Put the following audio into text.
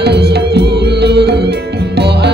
Sedulur.